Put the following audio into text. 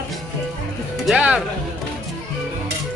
Jar.